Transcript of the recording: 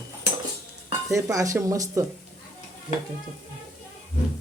हे पहा, असे मस्त.